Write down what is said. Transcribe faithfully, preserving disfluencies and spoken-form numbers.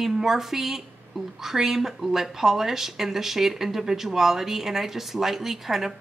Morphe cream lip polish in the shade Individuality, and I just lightly kind of